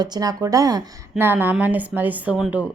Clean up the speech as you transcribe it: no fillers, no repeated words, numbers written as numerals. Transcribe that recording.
వచ్చినా కూడా నా నామాన్ని స్మరిస్తూ ఉండు.